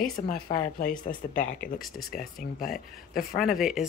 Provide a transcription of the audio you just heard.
Base of my fireplace, that's the back, it looks disgusting, but the front of it is